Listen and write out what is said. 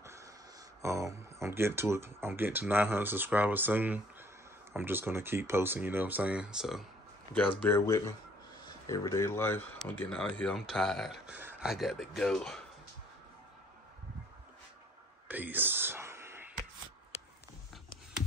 I'm getting to 900 subscribers soon. I'm just gonna keep posting, you know what I'm saying? So you guys bear with me. Everyday life. I'm getting out of here. I'm tired. I got to go. Peace.